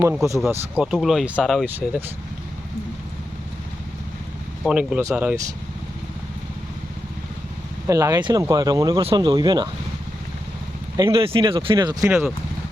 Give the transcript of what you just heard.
মন কচু গাছ কতগুলো এই চারা হয়েছে দেখ, অনেকগুলো চারা হয়েছে। লাগাইছিলাম কয়েকটা, মনে করছিলাম যে হইবে না। এই কিন্তু চীনা চোখ, চীনা চোখ, চীনা চোখ।